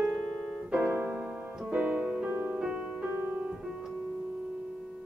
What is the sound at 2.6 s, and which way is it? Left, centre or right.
Music, centre.